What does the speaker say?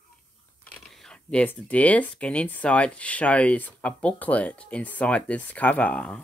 There's the disc, and inside shows a booklet inside this cover.